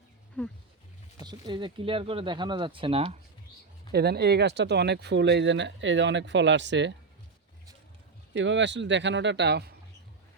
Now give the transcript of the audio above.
আসলে এই যে ক্লিয়ার করে দেখানো যাচ্ছে না। এই দেন, এই গাছটা তো অনেক ফুল, এই যে অনেক ফল আসছে। এভাবে আসলে দেখানোটা টাফ।